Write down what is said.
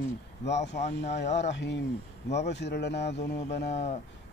واعف عنا يا رحيم، واغفر لنا ذنوبنا.